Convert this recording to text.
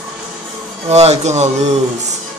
Oh, I'm gonna lose.